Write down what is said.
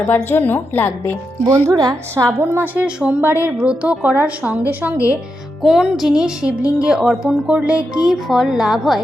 করবার জন্য লাগবে। বন্ধুরা, শ্রাবণ মাসের সোমবারের ব্রত করার সঙ্গে সঙ্গে কোন জিনিস শিবলিঙ্গে অর্পণ করলে কী ফল লাভ হয়?